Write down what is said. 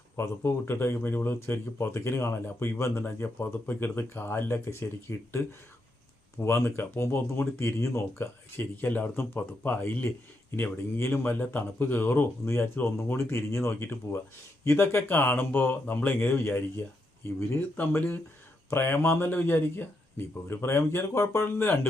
പുതപ്പ് വിട്ടിട്ട് കഴിയുമ്പോൾ ഇവള് ശരിക്കും പുതക്കിന് കാണില്ല. അപ്പോൾ ഇവ എന്തുണ്ടാ പുതപ്പൊക്കെ എടുത്ത് കാലിലൊക്കെ ശരിക്കും ഇട്ട് പോകാൻ നിൽക്കുക. പോകുമ്പോൾ ഒന്നും കൂടി തിരിഞ്ഞ് നോക്കുക, ശരിക്കും എല്ലായിടത്തും പുതപ്പായില്ലേ, ഇനി എവിടെയെങ്കിലും വല്ല തണുപ്പ് കയറുമോ എന്ന് വിചാരിച്ചിട്ട് ഒന്നും കൂടി തിരിഞ്ഞ് നോക്കിയിട്ട് പോവുക. ഇതൊക്കെ കാണുമ്പോൾ നമ്മളെങ്ങനെ വിചാരിക്കുക? ഇവർ തമ്മിൽ പ്രേമാന്നല്ലേ വിചാരിക്കുക. ഇനിയിപ്പോൾ ഇവർ പ്രേമിക്കാൻ കുഴപ്പമില്ല, രണ്ട്.